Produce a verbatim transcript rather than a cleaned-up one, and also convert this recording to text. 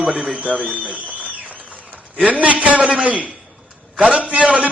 வலிமை தேவையில்லை. எண்ணிக்கை வலிமை, கருத்தியல் வலிமை.